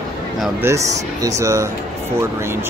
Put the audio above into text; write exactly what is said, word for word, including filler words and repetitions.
Now this is a Ford Ranger.